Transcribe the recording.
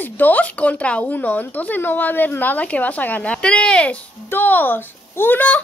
2 contra 1, entonces no va a haber nada que vas a ganar. 3, 2, 1.